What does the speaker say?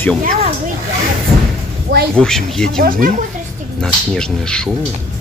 Съемочку. В общем, едем мы на снежное шоу.